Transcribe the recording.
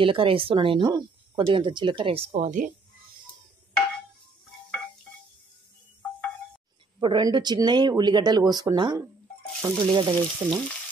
జీలకర్ర వేస్తున్నా నేను, కొద్దిగంత జీలకర్ర వేసుకోవాలి. ఇప్పుడు 2 చిన్నవి ఉల్లిగడ్డలు కోసుకున్నా, 2 ఉల్లిగడ్డలు వేస్తున్నా.